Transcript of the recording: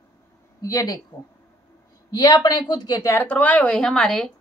ये देखो, ये अपने खुद के तैयार करवाए हुए हैं हमारे।